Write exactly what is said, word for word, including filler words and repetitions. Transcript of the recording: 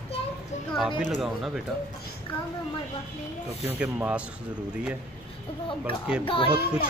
आप भी लगाओ ना बेटा, तो क्योंकि मास्क ज़रूरी है, बल्कि बहुत कुछ।